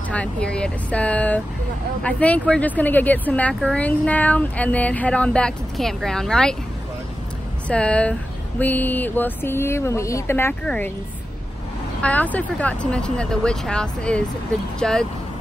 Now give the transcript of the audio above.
Time period. So I think we're just gonna go get some macaroons now and then head on back to the campground, right? So we will see you when we eat the macaroons. I also forgot to mention that the witch house is the judge.